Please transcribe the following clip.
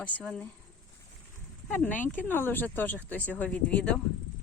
Ось вони. Гарненькі, ну, але вже теж хтось його відвідав.